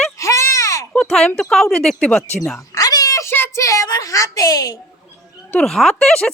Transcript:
হ্যাঁ। কোথায়? আমি তো কাউরে দেখতে পাচ্ছি না। আরে এসেছে আমার হাতে। তোর হাতে এসেছে?